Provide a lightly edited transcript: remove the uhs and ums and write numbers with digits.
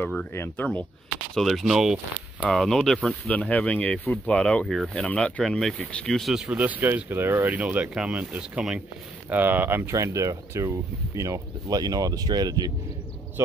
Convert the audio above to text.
Cover and thermal. So there's no different than having a food plot out here. And I'm not trying to make excuses for this, guys, because I already know that comment is coming. I'm trying to let you know the strategy.